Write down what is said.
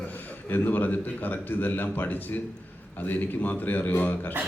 എന്ന് പറഞ്ഞിട്ട് കറക്റ്റ് ഇതെല്ലാം പഠിച്ച്, അത് എനിക്ക് മാത്രമേ അറിയൂ ആ കഷ്ടം.